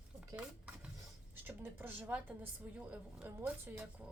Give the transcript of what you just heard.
Окей? Щоб не проживати не свою емоцію, як.